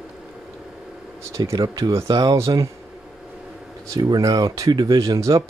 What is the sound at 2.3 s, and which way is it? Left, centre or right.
Speech, right.